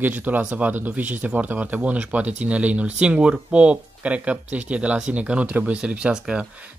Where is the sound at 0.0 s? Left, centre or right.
Right.